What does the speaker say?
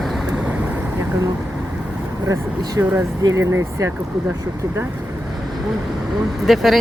Як воно еще разделенное всяко, куда что кидать. Вон, вон.